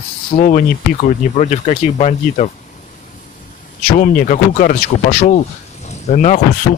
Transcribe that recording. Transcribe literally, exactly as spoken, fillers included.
Слова не пикают ни против каких бандитов. Чего мне? Какую карточку? Пошел нахуй, сука.